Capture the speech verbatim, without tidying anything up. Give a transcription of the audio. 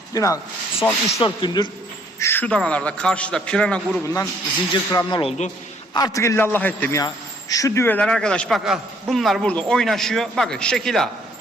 Dün son üç dört gündür şu danalarda karşıda pirana grubundan zincir kıranlar oldu. Artık illallah ettim ya. Şu düveler arkadaş bak al, bunlar burada oynaşıyor. Bakın şekil ha.